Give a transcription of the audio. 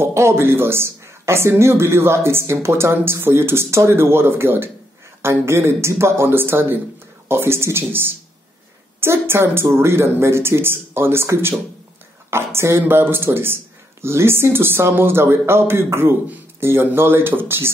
For all believers. As a new believer, it's important for you to study the Word of God and gain a deeper understanding of His teachings. Take time to read and meditate on the Scripture. Attend Bible studies. Listen to sermons that will help you grow in your knowledge of Jesus.